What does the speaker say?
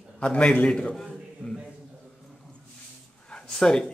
15 litre. ಸರಿ.